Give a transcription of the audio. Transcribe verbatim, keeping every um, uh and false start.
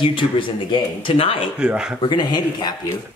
YouTubers in the game. Tonight, Yeah. we're gonna handicap you.